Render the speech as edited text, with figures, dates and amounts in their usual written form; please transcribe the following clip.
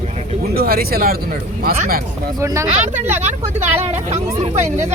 గుండు హరీష్ ఎలా ఆడుతున్నాడు? Mask man. ఆడుతుండలే కానీ కొద్దిగా ఆడాడే స్లిప్ అయింది.